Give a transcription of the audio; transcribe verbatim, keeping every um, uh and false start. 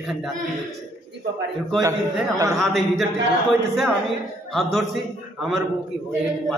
এখান ডাকতে হচ্ছে, ঢুকাই দিতে আমার হাত এই ভিতরটা ঢুকাইতেছে, আমি হাত ধরছি, আমার বউ কি এরকম।